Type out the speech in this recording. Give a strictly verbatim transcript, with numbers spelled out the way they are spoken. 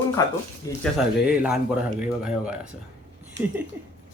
कोण खातो? हिच्यासारखं, हे लहान पोरासारखं. हे बघा, हे बघा असं.